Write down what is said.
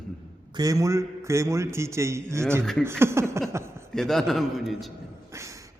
괴물 DJ 이진. 대단한 분이지.